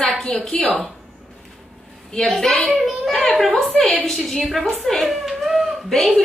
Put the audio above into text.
Casaquinho aqui, ó. E é bem... É, pra você, vestidinho pra você. Bem